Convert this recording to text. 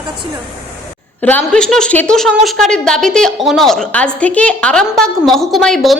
রামকৃষ্ণ সেতু সংস্কারের দাবিতে অনড়, আজ থেকে আরামবাগ মহকুমায় বন্ধ।